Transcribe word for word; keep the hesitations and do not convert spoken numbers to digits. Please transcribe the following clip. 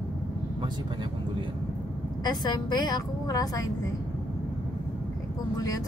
Masih banyak pembulian. S M P aku ngerasain sih. Kayak pembulian.